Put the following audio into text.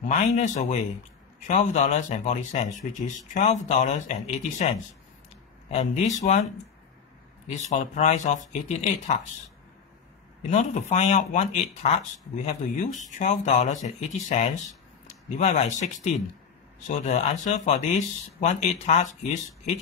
Minus away $12.40, which is $12.80. And this one is for the price of 18 egg tarts. In order to find out 1 egg tart, we have to use $12.80 divided by 16. So the answer for this 1 egg tart is